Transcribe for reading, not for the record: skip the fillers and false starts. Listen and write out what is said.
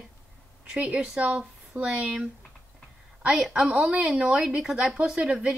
Treat yourself, Flame. I'm only annoyed because I posted a video.